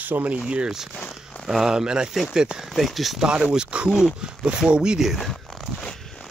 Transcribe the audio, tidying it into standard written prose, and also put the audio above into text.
So many years. And I think that they just thought it was cool before we did.